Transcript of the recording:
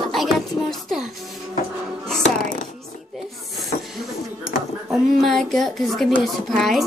I got some more stuff. Sorry if you see this. Oh my god, because it's gonna be a surprise.